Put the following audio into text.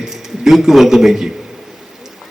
Duke പോലത്തെ bike.